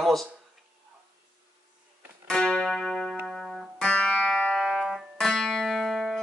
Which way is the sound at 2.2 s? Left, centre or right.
Centre.